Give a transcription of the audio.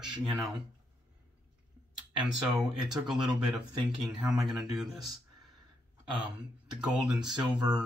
You know. And so it took a little bit of thinking, how am I going to do this? The gold and silver.